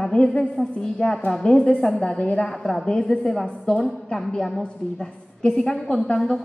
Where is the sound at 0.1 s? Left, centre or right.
Centre.